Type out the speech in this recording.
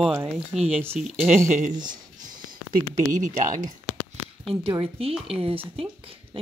Yes, he is. Big baby dog. And Dorothy is, I think they